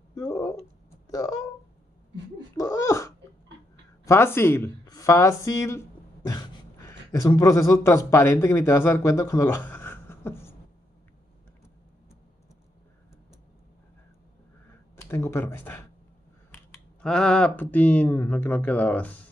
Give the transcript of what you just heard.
No, no, no. Fácil, fácil. Es un proceso transparente que ni te vas a dar cuenta cuando lo hagas. Te tengo, perro. Ahí está. Ah, Putin. No, que no quedabas.